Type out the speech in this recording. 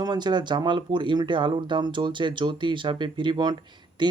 বর্ধমান জেলার জামালপুর ইউনিটে আলুর দাম চলছে জ্যোতি হিসাবে ফ্রি বন্ড।